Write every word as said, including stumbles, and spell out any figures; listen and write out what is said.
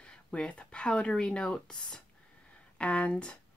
with powdery notes and